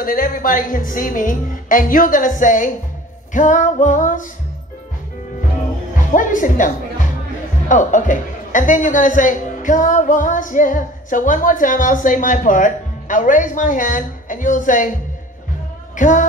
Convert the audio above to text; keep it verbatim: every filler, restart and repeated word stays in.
That everybody can see me, and you're gonna say, car wash. Why are you sitting down? Oh, okay. And then you're gonna say, car wash, yeah. So one more time, I'll say my part. I'll raise my hand, and you'll say, car.